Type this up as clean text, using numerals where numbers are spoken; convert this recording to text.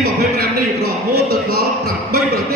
25នេះរហូតទៅដល់8ប្រទេស។